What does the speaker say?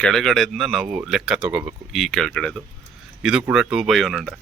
ಕೆಳಗಡೆದನ್ನ ನಾವು ಲೆಕ್ಕ ತಗೋಬೇಕು. ಈ ಕೆಳಗಡೆದು ಇದು ಕೂಡ 2 by 1.5.